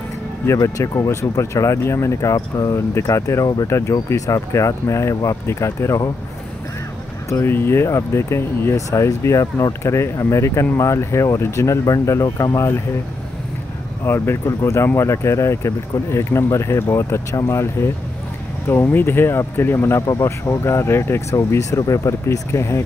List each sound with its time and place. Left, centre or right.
0.5 s speech: left
3.6 s speech: left
7.2 s speech: left
14.0 s speech: left